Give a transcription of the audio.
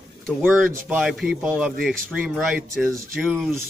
The words by people of the extreme right is Jews.